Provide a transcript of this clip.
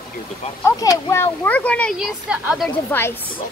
Okay, well, we're going to use the other device.